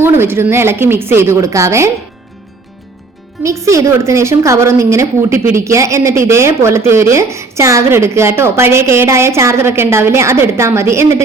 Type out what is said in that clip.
Spoon വെച്ചിട്ടൊന്ന് ഇളക്കി mix ചെയ്ത് കൊടുക്കാവേ. മിക്സ് ചെയ്ത് കൊടുത്തതിന് ശേഷം കവറൊന്ന് ഇങ്ങനെ കൂട്ടി പിടിക്കുക. എന്നിട്ട് ഇതേപോലത്തെ ഒരു ചാർജർ എടുക്കുക കേട്ടോ. പഴയ കേടായ ചാർജറൊക്കെ ഉണ്ടാവില്ലേ, അതെടുത്താൽ മതി. എന്നിട്ട്